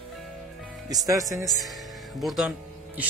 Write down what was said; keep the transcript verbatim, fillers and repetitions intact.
İsterseniz buradan.